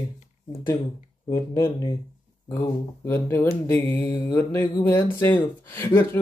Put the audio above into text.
Do, go,